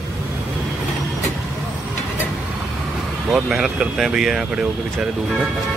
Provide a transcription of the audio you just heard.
बहुत मेहनत करते हैं भैया यहाँ खड़े होकर बेचारे धूप में।